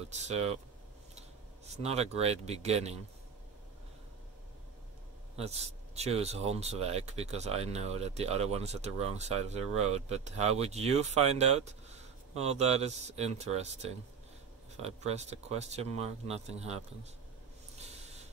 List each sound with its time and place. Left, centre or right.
0.1 s speech: centre
1.8 s speech: centre
5.3 s speech: centre